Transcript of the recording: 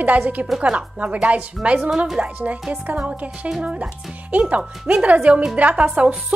Novidade aqui pro canal. Na verdade, mais uma novidade, né? Que esse canal aqui é cheio de novidades. Então, vim trazer uma hidratação